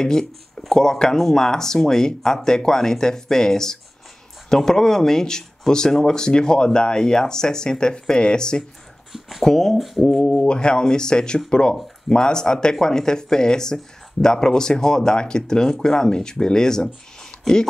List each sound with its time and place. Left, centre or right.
0.0 s speech: centre
9.4 s speech: centre
10.3 s speech: left